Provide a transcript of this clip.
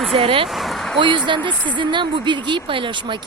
Üzere. O yüzden de sizinle bu bilgiyi paylaşmak.